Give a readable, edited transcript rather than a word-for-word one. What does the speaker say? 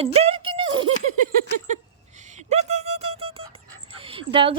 దొరికిన. దొంగ.